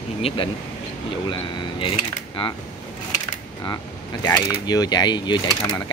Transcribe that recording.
Nhất định, ví dụ là vậy đi ha. Đó. Đó, nó chạy vừa chạy xong là nó.